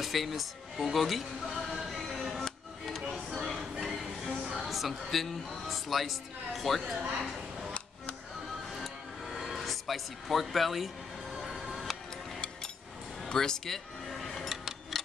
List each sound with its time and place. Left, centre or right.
0.0 s music: centre
3.3 s a sound: centre
4.5 s speech: centre
7.0 s a woman's voice: right
8.7 s a sound: centre
11.6 s music: centre
13.3 s music: centre